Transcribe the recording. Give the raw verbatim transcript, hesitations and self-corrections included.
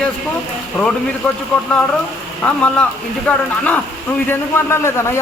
చేసుకో, రోడ్డు మీదకి వచ్చి కొట్లాడరు. మళ్ళా ఇంటికాడ ఉండి, అన్న నువ్వు ఇది ఎందుకు మాట్లాడలేదు అన్న?